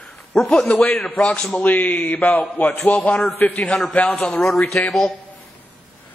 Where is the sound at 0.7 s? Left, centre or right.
Left.